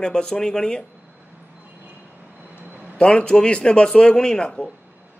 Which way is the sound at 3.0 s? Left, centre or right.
Centre.